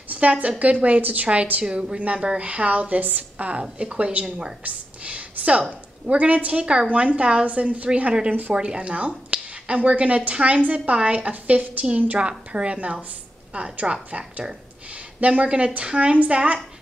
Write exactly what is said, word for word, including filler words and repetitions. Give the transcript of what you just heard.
So that's a good way to try to remember how this uh, equation works. So we're gonna take our one thousand three hundred forty milliliters and we're gonna times it by a fifteen drop per ml uh, drop factor. Then we're gonna times that